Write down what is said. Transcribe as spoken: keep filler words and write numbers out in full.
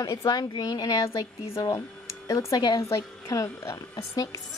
It's lime green, and it has like these little, it looks like it has like kind of um, a snake.